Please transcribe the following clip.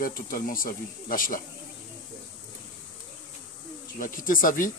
Totalement sa vie. Lâche-la. Tu vas quitter sa vie.